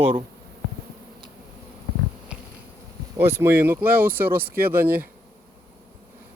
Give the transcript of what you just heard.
Ось мої нуклеуси розкидані.